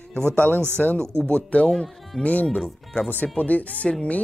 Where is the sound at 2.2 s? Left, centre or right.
Left.